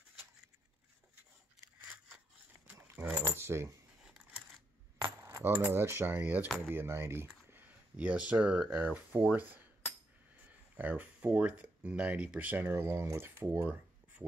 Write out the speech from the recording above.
All right, let's see. Oh, no, that's shiny. That's going to be a 90. Yes, sir. Our fourth 90%er along with 4